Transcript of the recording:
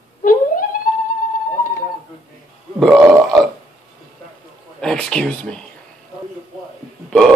Excuse me.